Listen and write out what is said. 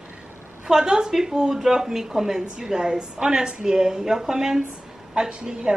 For those people who drop me comments, you guys, honestly, your comments actually help.